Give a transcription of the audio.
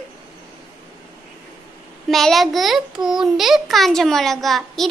மிளகு, பூண்டு, காஞ்ச மிளகா.